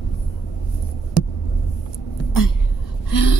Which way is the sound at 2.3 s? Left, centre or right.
Left.